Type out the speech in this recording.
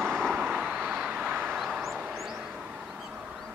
(no speech)